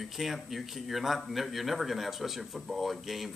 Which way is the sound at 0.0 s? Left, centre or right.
Centre.